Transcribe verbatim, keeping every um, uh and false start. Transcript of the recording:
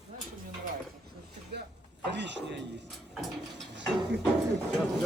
Знаешь, что мне нравится? Что всегда лишнее есть.